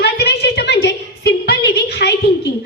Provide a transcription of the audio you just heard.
वैशिष्ट्य म्हणजे simple living, हाय thinking.